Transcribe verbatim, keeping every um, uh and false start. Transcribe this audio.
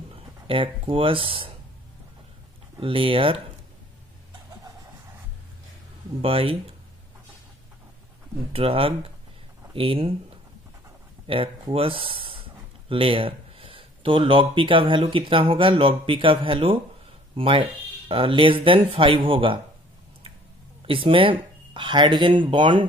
Aqueous layer by drug in aqueous layer. तो log P का value कितना होगा? लॉग पी का value less than five होगा। इसमें हाइड्रोजन बॉन्ड।